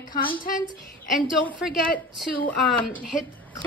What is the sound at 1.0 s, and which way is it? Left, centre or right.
Speech, centre.